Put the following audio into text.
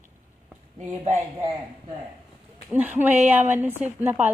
礼拜天，对。 Mayayaman na si na.